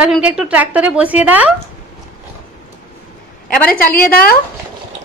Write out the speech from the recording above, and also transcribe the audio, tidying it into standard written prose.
ভীমকে একটু ট্রাক্টরে বসিয়ে দাও, এবারে চালিয়ে দাও।